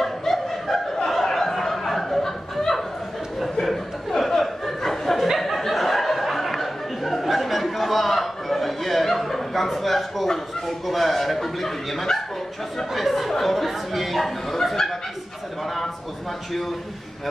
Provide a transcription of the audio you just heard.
Paní Merkelová je kancléřkou Spolkové republiky Německo. Časopis Forbes ji v roce 2012 označil